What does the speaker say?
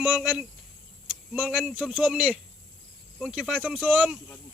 มองอันส้มๆนี่ มองขี้ฟ้าส้มๆ